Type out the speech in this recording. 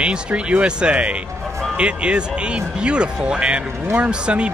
Main Street USA. It is a beautiful and warm sunny